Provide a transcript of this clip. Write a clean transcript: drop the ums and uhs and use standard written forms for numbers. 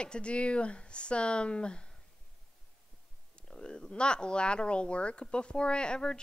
Like to do some not lateral work before I ever